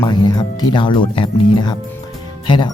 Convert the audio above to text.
ม่นะครับที่ดาวน์โหลดแอปนี้นะครับ ให้